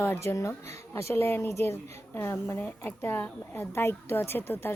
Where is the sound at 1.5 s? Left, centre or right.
Left.